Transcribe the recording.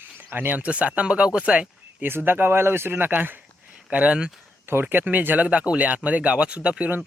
आणि आमचं सातांबा गाव कसं आहे ते सुद्धा कळवायला विसरू नका, कारण थोडक्यात मी झलक दाखवले, आतमध्ये गावातसुद्धा फिरून.